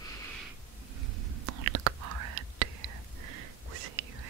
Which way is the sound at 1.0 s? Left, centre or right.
Right.